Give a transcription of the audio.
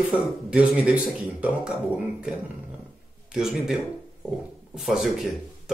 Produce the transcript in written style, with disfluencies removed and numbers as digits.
Deus me deu isso aqui, então acabou, não quero. Deus me deu, vou fazer o quê?